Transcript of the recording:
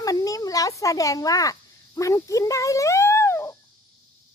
มันนิ่มแล้วแสดงว่ามันกินได้แล้ว